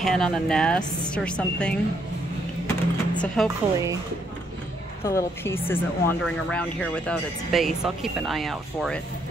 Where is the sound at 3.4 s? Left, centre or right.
Centre.